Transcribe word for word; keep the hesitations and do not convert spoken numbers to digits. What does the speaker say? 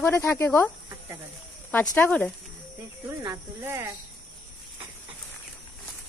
করে থাকে গো? পাঁচটা করে। তুল না তুলে।